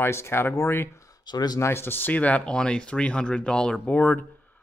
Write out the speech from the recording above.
Price category. So it is nice to see that on a $300 board.